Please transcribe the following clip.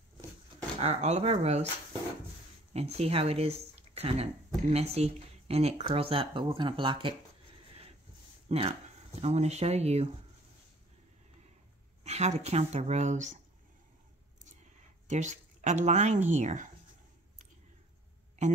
All of our rows, and see how it is kind of messy and it curls up, but we're going to block it. Now, I want to show you how to count the rows. There's a line here, and